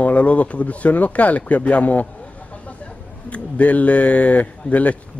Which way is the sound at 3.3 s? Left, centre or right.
Left.